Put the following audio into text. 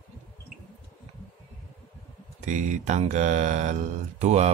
Di tanggal 2.